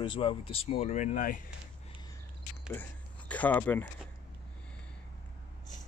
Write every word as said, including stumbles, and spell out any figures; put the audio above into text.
As well with the smaller inlay, the carbon.